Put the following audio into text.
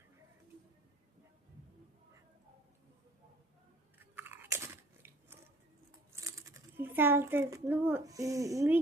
Salatalıklı.